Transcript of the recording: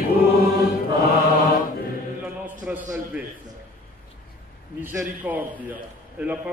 La nostra salvezza, misericordia e la